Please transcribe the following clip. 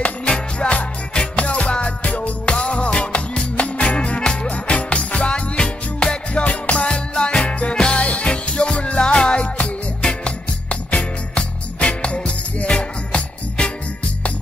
Me try. No, I don't want you trying to wreck up my life, and I don't like it. Oh yeah.